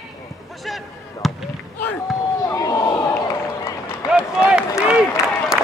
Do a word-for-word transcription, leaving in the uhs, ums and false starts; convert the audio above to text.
Push it! Good boy, Steve!